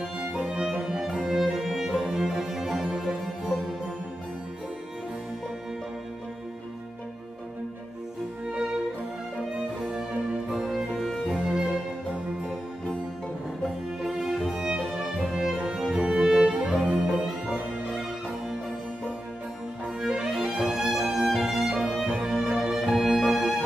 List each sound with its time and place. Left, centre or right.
0.0 s music: centre
9.6 s music: centre
11.3 s music: centre
14.0 s music: centre
20.0 s music: centre